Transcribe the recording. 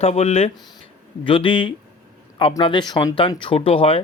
বললে যদি আপনাদের সন্তান ছোট হয়।